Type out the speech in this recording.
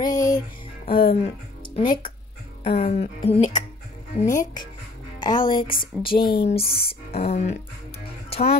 Ray, Nick, Alex, James, Tom.